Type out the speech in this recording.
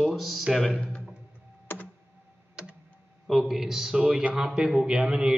7। Okay, सो यहाँ पे हो गया, मैंने।